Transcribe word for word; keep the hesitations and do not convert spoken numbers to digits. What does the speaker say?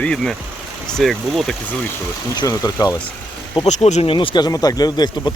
Рідне, все як було, так і залишилось, нічого не торкалося. По пошкодженню, ну, скажімо так, для людей, хто.